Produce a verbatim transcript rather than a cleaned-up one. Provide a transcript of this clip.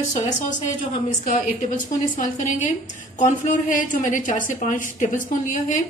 Soya sauce है जो हम इसका एक टेबल स्पून इस्तेमाल करेंगे। कॉर्नफ्लोर है जो मैंने चार से पांच टेबल स्पून लिया है।